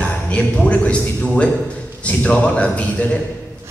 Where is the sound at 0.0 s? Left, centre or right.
Centre.